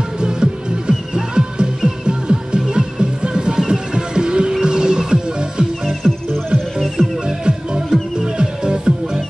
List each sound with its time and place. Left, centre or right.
0.2 s music: right
5.9 s music: centre
7.0 s music: right